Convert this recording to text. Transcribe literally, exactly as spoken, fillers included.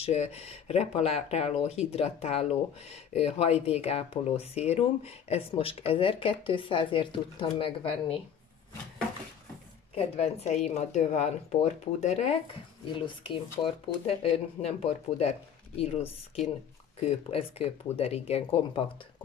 Reparáló, hidratáló, hajvégápoló szérum. Ezt most ezerkétszázért tudtam megvenni. Kedvenceim a Dövan porpúderek, Illuskin porpúder, nem porpúder, Illuskin kő, ez kőpúder, igen, kompakt.